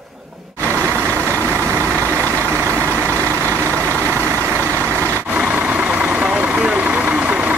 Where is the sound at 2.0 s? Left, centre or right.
Right.